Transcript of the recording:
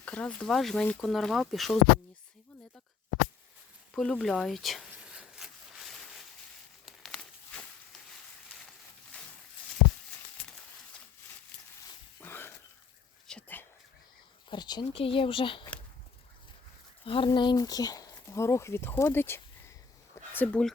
Раз, два, жменьку нарвав, пішов заніс. І вони так полюбляють. Бачите, карчинки є вже гарненькі. Горох відходить, цибулька.